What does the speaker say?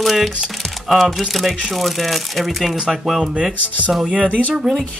Just to make sure that everything is like well mixed. So yeah, these are really